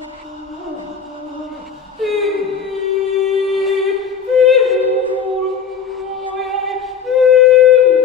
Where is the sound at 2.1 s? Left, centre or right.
Left.